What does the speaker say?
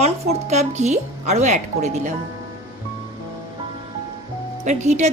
1/4 cup ঘি আরও add করে দিলাম। এবার ঘিটা